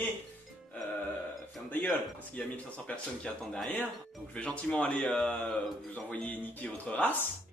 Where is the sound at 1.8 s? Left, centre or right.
Left.